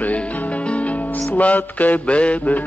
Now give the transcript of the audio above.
Сладкой бебе.